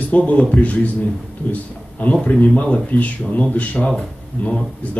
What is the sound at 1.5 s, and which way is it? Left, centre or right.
A man's voice, left.